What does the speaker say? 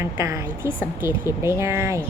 างกายที่สังเกตเห็นได้ง่าย